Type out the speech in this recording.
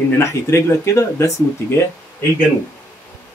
ناحية رجلك كده، ده اسمه اتجاه الجنوب.